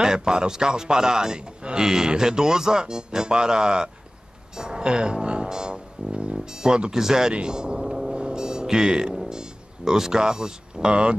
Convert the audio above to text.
É para os carros pararem. E reduza é para quando quiserem que os carros andem.